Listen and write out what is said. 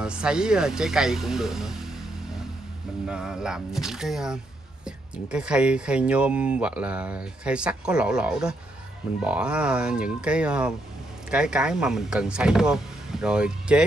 Sấy trái cây cũng được nữa. Mình làm những cái khay khay nhôm hoặc là khay sắt có lỗ lỗ đó, mình bỏ những cái mà mình cần sấy vô rồi chế.